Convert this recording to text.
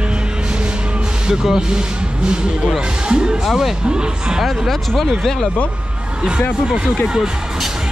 De quoi? Oula. Ah ouais. Ah, là, tu vois le vert là-bas, il fait un peu penser au Cakewalk.